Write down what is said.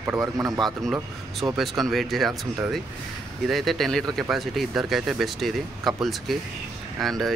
అప్పటి వరకు మనం బాత్రూంలో సోప్ వేసుకొని వెయిట్ చేయాల్సి ఉంటుంది. ఇదైతే 10 లీటర్ కెపాసిటీ, ఇద్దరికైతే బెస్ట్ ఇది కపుల్స్కి. అండ్.